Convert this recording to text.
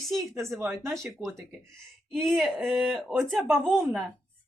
Всі їх називають наші котики. І оця бавовна.